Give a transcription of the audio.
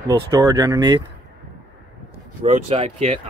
A little storage underneath. Roadside kit.